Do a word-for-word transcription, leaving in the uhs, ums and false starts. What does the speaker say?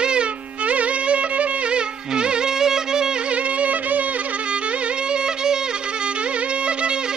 ம்.